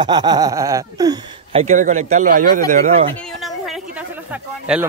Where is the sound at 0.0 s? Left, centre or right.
Centre.